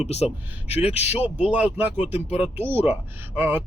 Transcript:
Писав, що якщо була однакова температура,